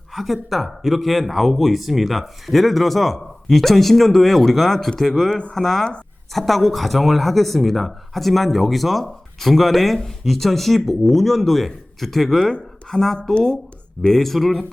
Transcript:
하겠다, 이렇게 나오고 있습니다. 예를 들어서 2010년도에 우리가 주택을 하나 샀다고 가정을 하겠습니다. 하지만 여기서 중간에 2015년도에 주택을 하나 또 매수를 했다.